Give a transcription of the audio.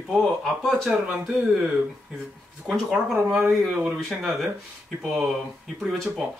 இப்போ அப்பர்ச்சர் வந்து இது கொஞ்சம் குழப்புற மாதிரி ஒரு விஷயம் தான் அது. இப்போ இப்படி வச்சுப்போம்.